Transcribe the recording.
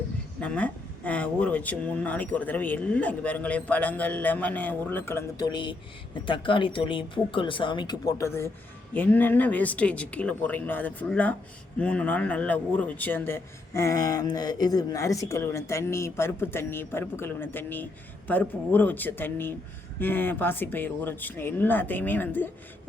நம்ம ஊற வச்சு 3 நாளைக்கு ஒரு தடவை எல்லாம் இங்கே பாருங்களேன், பழங்கள், லெமனு, உருளைக்கிழங்கு தொலி, தக்காளி தொலி, பூக்கள் சாமிக்கு போட்டது, என்னென்ன வேஸ்டேஜ் கீழே போடுறீங்களோ அதை ஃபுல்லாக 3 நாள் நல்லா ஊற வச்சு அந்த இது அரிசி கழுவின தண்ணி, பருப்பு தண்ணி, பருப்பு கழுவின தண்ணி, பருப்பு ஊற வச்ச தண்ணி, பாசிப்பயிறு ஊற வச்ச எல்லாத்தையுமே வந்து.